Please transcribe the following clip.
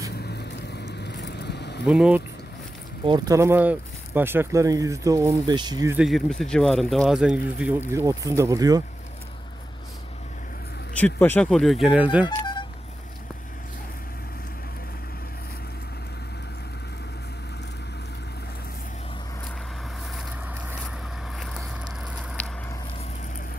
Bu nohut ortalama başakların %15'i, %20'si civarında, bazen %30'unu da buluyor. Çift başak oluyor genelde.